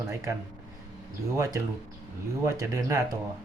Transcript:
ไหนกัน หรือว่าจะหลุดหรือว่าจะเดินหน้าต่อ